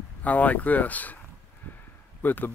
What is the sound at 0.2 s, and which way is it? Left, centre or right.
Speech, left.